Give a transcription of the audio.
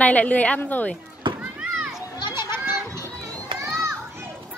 Này lại lười ăn rồi.